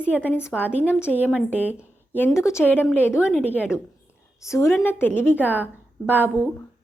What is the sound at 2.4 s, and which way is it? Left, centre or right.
Speech, left.